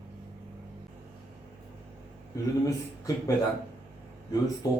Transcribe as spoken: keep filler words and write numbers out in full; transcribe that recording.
Ürünümüz kırk beden, göğüs.